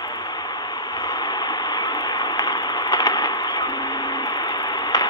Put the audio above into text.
(no speech)